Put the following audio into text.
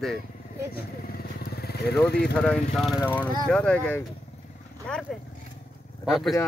اے روزی سارا انسان دا ہݨ کیا رہ ڳئے؟